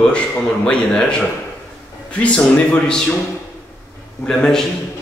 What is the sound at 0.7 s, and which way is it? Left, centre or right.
Speech, centre.